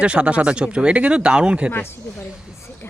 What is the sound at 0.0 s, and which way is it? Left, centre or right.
Speech, centre.